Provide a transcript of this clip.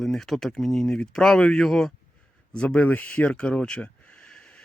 Ніхто так мені й не відправив його. Забили хер, короче.